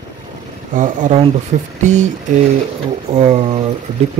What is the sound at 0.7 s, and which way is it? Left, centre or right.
Speech, right.